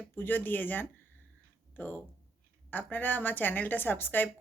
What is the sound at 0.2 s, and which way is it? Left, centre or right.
A woman's voice, left.